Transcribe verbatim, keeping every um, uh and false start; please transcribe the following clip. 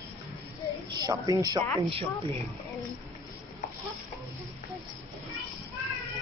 Shopping, shopping, shopping. And.